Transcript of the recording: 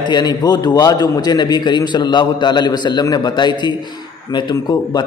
यानी वो दुआ जो मुझे नबी करीम सल्लल्लाहु ताला अलैहि वसल्लम ने बताई थी मैं तुमको।